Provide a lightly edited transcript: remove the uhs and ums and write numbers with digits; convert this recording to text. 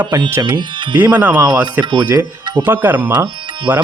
ಪಂಚಮಿ, ಭೀಮನ ಅಮಾವಾಸ್ಯೆ ಪೂಜೆ, ಉಪಕರ್ಮ.